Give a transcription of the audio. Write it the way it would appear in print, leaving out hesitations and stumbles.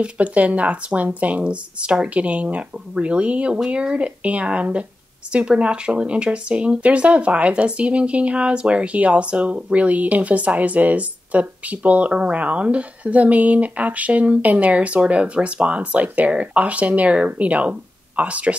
But then that's when things start getting really weird and supernatural and interesting. There's that vibe that Stephen King has where he also really emphasizes the people around the main action and their sort of response, like they're, you know, ostracized.